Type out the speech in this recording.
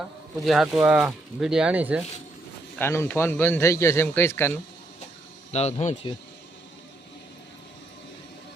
પૂજા હાટુ આ બીડી આણી છે. કાનૂન ફોન બંધ થઈ ગયો છે એમ કહીશ. કાનૂન લાવો, શું થયું?